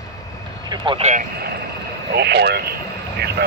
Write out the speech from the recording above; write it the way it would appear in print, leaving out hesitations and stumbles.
214 04 is eastbound.